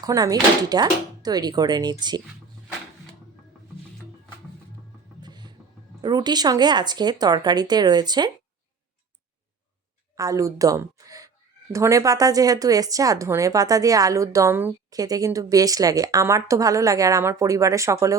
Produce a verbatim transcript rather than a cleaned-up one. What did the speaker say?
এখন আমি রুটিটা তৈরি করে নিচ্ছি। রুটির সঙ্গে আজকে তরকারিতে রয়েছে আলুর দম। ধনে পাতা যেহেতু এসছে, আর ধনে পাতা দিয়ে আলুর দম খেতে কিন্তু বেশ লাগে, আমার তো ভালো লাগে আর আমার পরিবারের সকলেও।